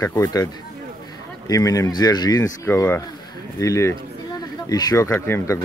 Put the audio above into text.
Какой-то именем Дзержинского или еще каким-то.